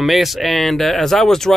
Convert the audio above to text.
Mess. And as I was driving